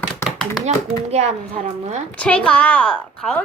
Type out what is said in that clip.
본명 공개하는 사람은 제가.